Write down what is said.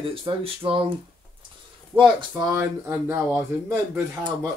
It's very strong, works fine, and now I've remembered how much